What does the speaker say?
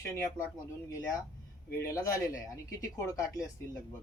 या प्लॉटमधून गेल्या वेळेला झालेलं आहे आणि किती खोड काटले असतील लगभग?